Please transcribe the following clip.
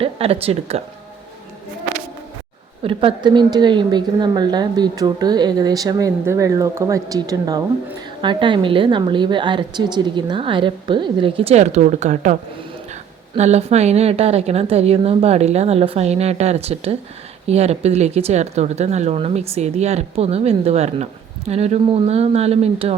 അരച്ചെടുക്കുക. ഒരു 10 മിനിറ്റ് കഴിയുമ്പോഴേക്കും നമ്മളുടെ ബീട്രൂട്ട് ഏകദേശം വെന്ത് വെള്ളമൊക്കെ വറ്റിയിട്ടുണ്ടാവും. ആ ടൈമിൽ നമ്മൾ ഈ അരച്ച് വെച്ചിരിക്കുന്ന അരപ്പ് ഇതിലേക്ക് ചേർത്ത് കൊടുക്കുക കേട്ടോ. നല്ല ഫൈനായിട്ട് അരയ്ക്കണം, തരിയൊന്നും പാടില്ല. നല്ല ഫൈനായിട്ട് അരച്ചിട്ട് ഈ അരപ്പ് ഇതിലേക്ക് ചേർത്ത് കൊടുത്ത് നല്ലോണം മിക്സ് ചെയ്ത് ഈ അരപ്പൊന്ന് വെന്ത് വരണം. അങ്ങനെ ഒരു 3-4 മിനിറ്റ്.